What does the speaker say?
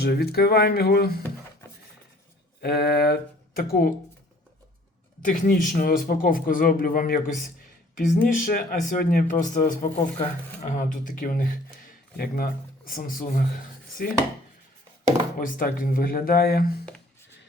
Відкриваємо його. Таку технічну розпаковку зроблю вам якось пізніше, а сьогодні просто розпаковка. Ага, тут такі у них, як на Samsung, ці. Ось так він виглядає.